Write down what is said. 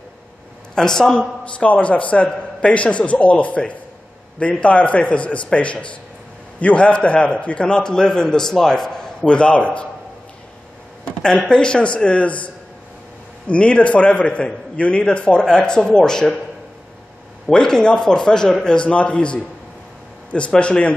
And some scholars have said patience is all of faith. The entire faith is patience. You have to have it. You cannot live in this life without it. And patience is needed for everything. You need it for acts of worship. Waking up for Fajr is not easy, especially in